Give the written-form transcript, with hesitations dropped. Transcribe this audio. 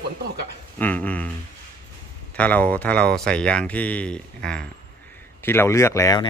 ฝนตกอ่ะ ถ้าเราใส่ยางที่เราเลือกแล้วเนี่ย